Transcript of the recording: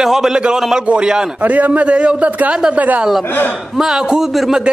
Hooba la galoona mal gooryaana. Aryamadeeyow, dadka hadda dagaalama maaha kuwii.